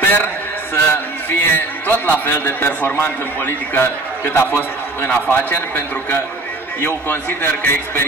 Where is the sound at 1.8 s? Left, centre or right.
Left.